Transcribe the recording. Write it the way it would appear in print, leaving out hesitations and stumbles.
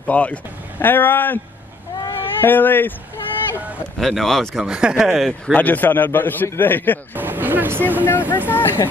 Box. Hey Ryan. Hey Elise. I didn't know I was coming. Hey, I just found out about this shit today. Did you not see him come down the first time?